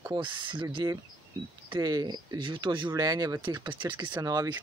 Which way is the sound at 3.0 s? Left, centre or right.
Right.